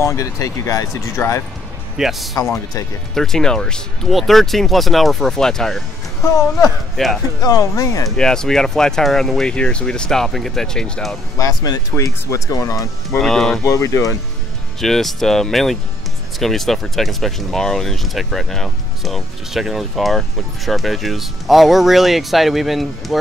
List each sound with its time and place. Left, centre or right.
0.0 s speech: left
2.0 s speech: centre
7.0 s speech: centre
7.4 s speech: left
8.2 s speech: centre
11.3 s speech: left
13.2 s speech: centre
13.7 s speech: left
14.8 s speech: centre